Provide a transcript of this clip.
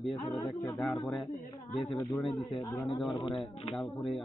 BSF দেখছে, দেওয়ার পরে বিএসএফ দৌড়ানি দিছে, দৌড়ানি দেওয়ার পরে।